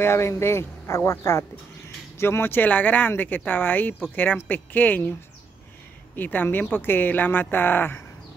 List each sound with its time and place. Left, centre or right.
0.0 s speech: left
2.1 s speech: left
6.1 s speech: left